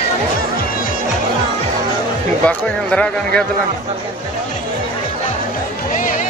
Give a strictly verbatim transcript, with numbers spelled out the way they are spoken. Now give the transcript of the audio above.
बाको ñel धरा कान गया तलांग।